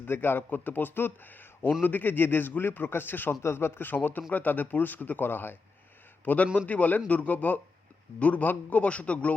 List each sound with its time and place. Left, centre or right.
0.0 s a man's voice: left
3.4 s speech: left
3.8 s speech: left
6.2 s speech: left